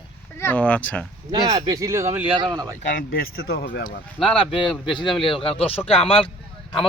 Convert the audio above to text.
ও আচ্ছা। না, বেশি দামে লিয়া যাবে না ভাই। কারণ বেচতে তো হবে আবার। না না, বেশি দামে লিয়া যাবে না, কারণ দর্শককে আমার।